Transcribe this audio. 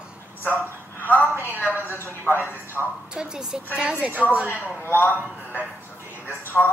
So how many lemons are talking about in this town? 26,001. 26,001 lemons. Okay, in this town.